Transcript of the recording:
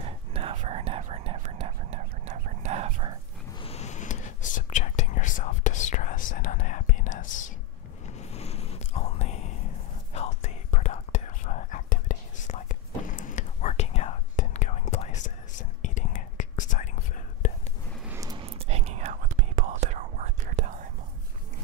Never, never, never, never, never, never, never subjecting yourself to stress and unhappiness. Only healthy, productive activities like working out and going places and eating exciting food and hanging out with people that are worth your time.